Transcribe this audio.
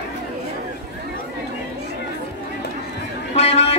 Bueno,